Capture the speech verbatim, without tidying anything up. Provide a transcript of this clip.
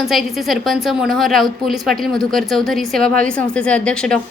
पंचायतीचे सरपंच मनोहर राऊत, पोलीस पाटील मधुकर चौधरी, सेवाभावी संस्थेचे अध्यक्ष डॉ.